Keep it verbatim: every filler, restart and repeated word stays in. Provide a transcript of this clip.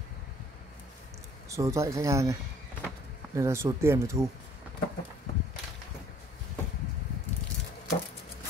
Số điện thoại khách hàng này. Đây là số tiền phải thu.